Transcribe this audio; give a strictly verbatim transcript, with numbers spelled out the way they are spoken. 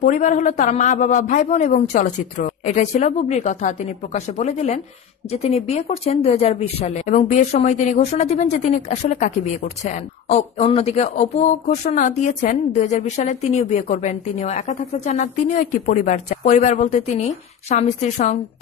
পরিবার হলো তার মা বাবা, ভাই বোন এবং চলচ্চিত্র। এটাই ছিল বুবলির কথা। তিনি প্রকাশ্যে বলে দিলেন যে তিনি বিয়ে করছেন দুই হাজার বিশ সালে এবং বিয়ের সময় তিনি ঘোষণা দিবেন যে তিনি আসলে কাকে বিয়ে করছেন। অন্যদিকে অপু ঘোষণা দিয়েছেন দুই হাজার বিশ সালে তিনিও বিয়ে করবেন, তিনিও একা থাকতে চান না, তিনিও একটি পরিবার চান। পরিবার বলতে তিনি স্বামী স্ত্রীর।